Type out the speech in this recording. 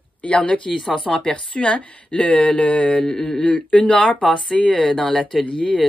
Il y en a qui s'en sont aperçus, hein. Une heure passée dans l'atelier,